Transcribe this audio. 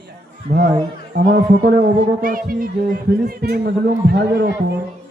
ভাই, আমরা সকলে অবগত আছি যে ফিলিস্তিনি মজলুম ভাইদের ওপর।